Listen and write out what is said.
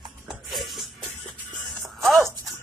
Okay. Oh!